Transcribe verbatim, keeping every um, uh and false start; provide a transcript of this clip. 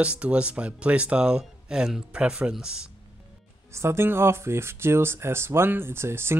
Towards my playstyle and preference. Starting off with Jill's S one, it's a single.